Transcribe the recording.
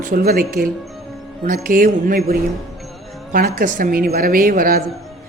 சொல்வதை கேள், உனக்கே உண்மை புரியும். பணக்கஷ்டம் இனி வரவே வராது.